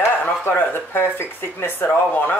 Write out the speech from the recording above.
And I've got it at the perfect thickness that I want it.